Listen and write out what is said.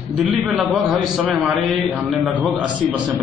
दिल्ली पे लगभग इस समय हमने लगभग 80 बसें।